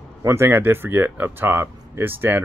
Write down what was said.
One thing I did forget up top is standard.